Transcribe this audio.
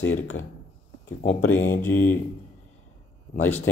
Cerca, que compreende na